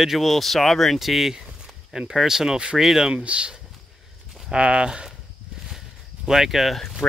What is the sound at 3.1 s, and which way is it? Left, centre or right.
Speech, right.